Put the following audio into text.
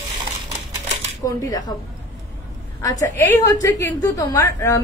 কোনটি দেখাবো? আচ্ছা, এই হচ্ছে কিন্তু তোমার।